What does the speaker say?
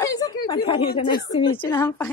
Margarita, nice to meet you. I'm fine.